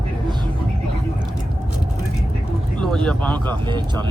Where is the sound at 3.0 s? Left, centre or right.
Centre.